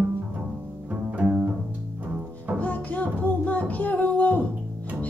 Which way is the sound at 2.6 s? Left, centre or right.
Left.